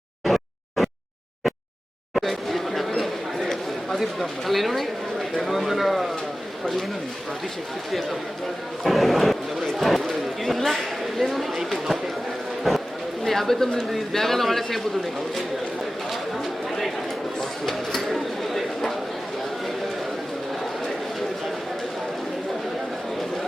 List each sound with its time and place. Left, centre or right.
0.3 s a sound: centre
2.1 s chatter: centre
5.4 s a man's voice: centre
8.8 s a man's voice: centre
16.4 s chatter: centre
17.7 s bird: centre